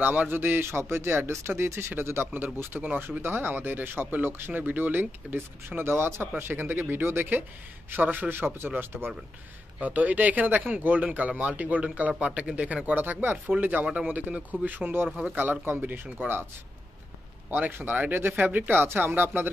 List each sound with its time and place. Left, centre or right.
0.0 s speech: right
2.8 s speech: right
9.8 s speech: right
17.5 s speech: right